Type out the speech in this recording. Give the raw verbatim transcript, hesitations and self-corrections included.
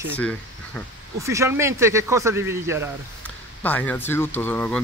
Sì. Ufficialmente che cosa devi dichiarare? Ma innanzitutto sono contento.